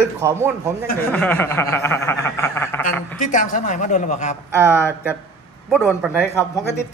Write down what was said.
ข้อมูลผมจังได๋ อันติดตามสาวน้อยมาโดนแล้วบ่ครับ จะบ่โดนปานใดครับ ผมก็ติด